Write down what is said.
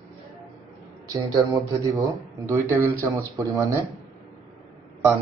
চিনিটার মধ্যে দিব 2 টেবিল চামচ পরিমাণে পানি।